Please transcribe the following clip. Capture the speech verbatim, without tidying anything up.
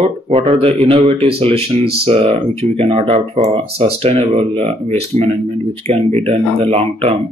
What are the innovative solutions uh, which we can adopt for sustainable uh, waste management, which can be done in the long term?